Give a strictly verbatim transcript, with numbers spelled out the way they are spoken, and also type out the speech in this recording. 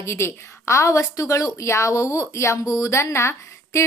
ಆ ವಸ್ತುಗಳು ಯಾವುವು ಎಂಬುದನ್ನು.